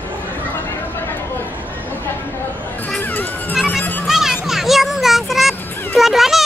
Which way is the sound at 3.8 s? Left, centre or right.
Left.